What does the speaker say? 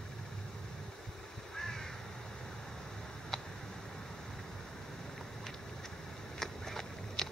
(no speech)